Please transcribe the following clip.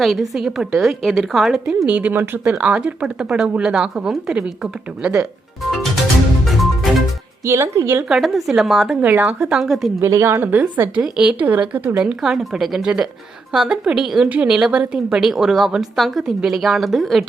கைது செய்யப்பட்டு எதிர்காலத்தில் நீதிமன்றத்தில் ஆஜர்படுத்தப்பட உள்ளதாகவும் தெரிவிக்கப்பட்டுள்ளது. இலங்கையில் கடந்த சில மாதங்களாக தங்கத்தின் விலையானது சற்று ஏற்ற இறக்கத்துடன் காணப்படுகின்றது. அதன்படி இன்றைய நிலவரத்தின்படி ஒரு அவுன்ஸ் தங்கத்தின் விலையானது 8.